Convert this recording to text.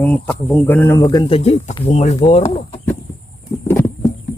Yung takbong gano'n na maganda dyan, takbong Marlboro.